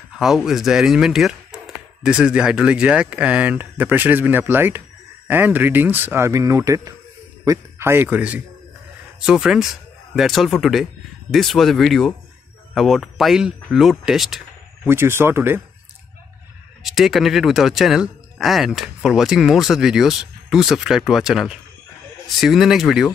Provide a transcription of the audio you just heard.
How is the arrangement here? This is the hydraulic jack and the pressure has been applied and readings are being noted with high accuracy. So friends, that's all for today. This was a video about pile load test which you saw today. Stay connected with our channel, and for watching more such videos, do subscribe to our channel. See you in the next video.